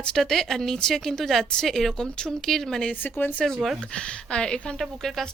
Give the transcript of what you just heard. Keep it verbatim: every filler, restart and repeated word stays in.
কাজটাতে। আর নিচে কিন্তু যাচ্ছে এরকম চুমকির, মানে সিকোয়েন্সের ওয়ার্ক। আর এখানটা বুকের কাজ।